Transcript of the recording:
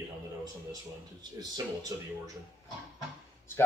On the nose on this one. It's similar to the Origin. It's got